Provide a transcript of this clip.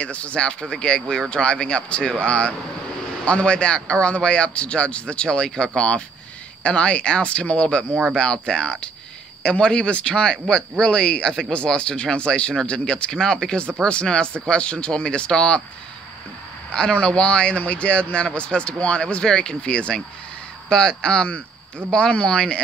This was after the gig. We were driving up to, on the way back, or on the way up to judge the chili cook-off. And I asked him a little bit more about that. And what he was trying, what really I think was lost in translation or didn't get to come out, because the person who asked the question told me to stop. I don't know why, and then we did, and then it was supposed to go on. It was very confusing. But the bottom line